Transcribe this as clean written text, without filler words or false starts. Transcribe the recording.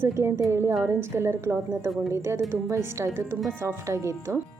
ಅಂತ ಹೇಳಿ orange colour ಕ್ಲಾತ್ನ ತೊಗೊಂಡಿದ್ದೆ. ಅದು ತುಂಬ ಇಷ್ಟ ಆಯಿತು, ತುಂಬ ಸಾಫ್ಟಾಗಿತ್ತು.